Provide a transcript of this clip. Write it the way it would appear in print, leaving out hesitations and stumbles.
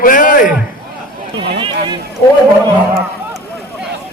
เลย โอ้ยบอกครับ